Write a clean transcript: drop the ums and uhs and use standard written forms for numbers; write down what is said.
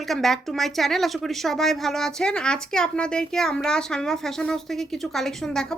Welcome back to my channel. আশা করি সবাই ভালো আছেন। আজকে আপনাদেরকে আমরা শামিমা ফ্যাশন হাউস থেকে কিছু কালেকশন দেখাবো।